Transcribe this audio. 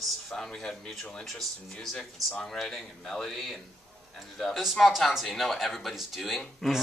Found we had mutual interest in music and songwriting and melody, and ended up. It's a small town, so you know what everybody's doing.